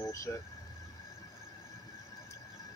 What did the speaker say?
Bullshit.